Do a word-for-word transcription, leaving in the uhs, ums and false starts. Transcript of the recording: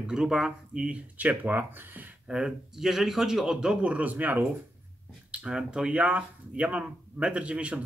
Gruba i ciepła. Jeżeli chodzi o dobór rozmiarów, to ja, ja mam metr dziewięćdziesiąt.